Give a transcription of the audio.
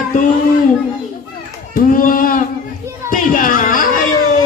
1, 2, 3. Ayo.